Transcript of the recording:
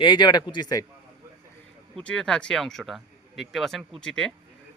এই যে একটা কুচি সাইড, কুচিতে থাকছে এই অংশটা দেখতে পাচ্ছেন কুচিতে।